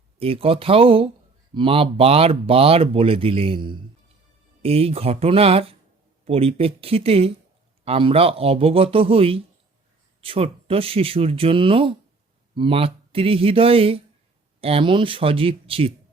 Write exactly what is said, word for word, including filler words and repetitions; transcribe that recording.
এ কথাও মা বারবার বলে দিলেন। এই ঘটনার পরিপ্রেক্ষিতে আমরা অবগত হই, ছোট্ট শিশুর জন্য মাতৃহৃদয়ে এমন সজীব চিত্র।